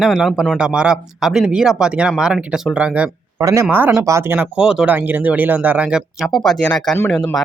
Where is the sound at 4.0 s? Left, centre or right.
Right.